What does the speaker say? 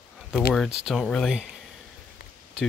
The words don't really do